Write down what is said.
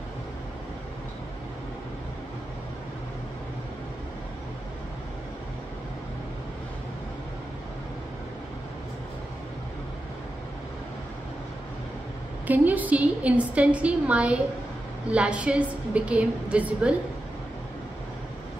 Can you see instantly my lashes became visible?